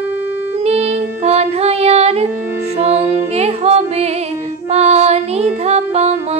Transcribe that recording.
নি কানাইয়ার সঙ্গে হবে পানি ধাপা।